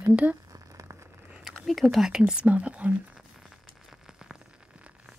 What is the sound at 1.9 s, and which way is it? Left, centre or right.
Speech, centre.